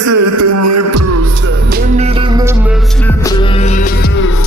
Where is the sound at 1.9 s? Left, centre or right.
Centre.